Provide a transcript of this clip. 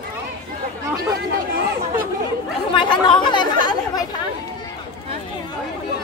ทำไมคะน้องอะไรคะทำไมคะ